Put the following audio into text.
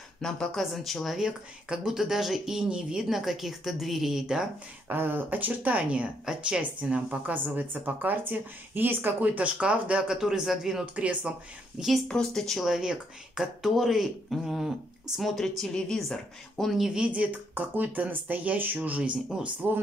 Нам показан человек, как будто даже и не видно каких-то дверей, да, очертания отчасти нам показывается по карте. Есть какой-то шкаф, да, который задвинут креслом. Есть просто человек, который смотрит телевизор, он не видит какую-то настоящую жизнь, словно